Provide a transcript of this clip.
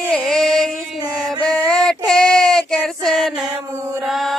इसमें बैठे कृष्ण मुरारी।